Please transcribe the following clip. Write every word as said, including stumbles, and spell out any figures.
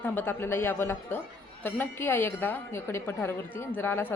थांबत आपल्याला यावं लागतं. तर नक्की या एकदा या कडेपठारावरती जर आला.